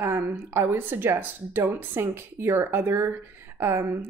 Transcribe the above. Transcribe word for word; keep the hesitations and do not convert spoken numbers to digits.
Um, I would suggest don't sync your other um,